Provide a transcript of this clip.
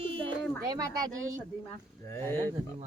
જય માતાજી. જય.